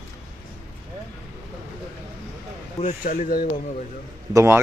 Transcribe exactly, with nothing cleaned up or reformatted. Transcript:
पूरे चालीस हजार के भाव में भाई साहब। दिमाग।